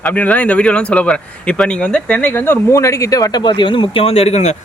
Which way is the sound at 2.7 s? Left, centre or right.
Left.